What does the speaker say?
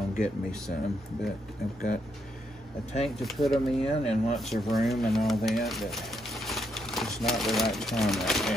On getting me some, but I've got a tank to put them in and lots of room and all that, but it's not the right time right now.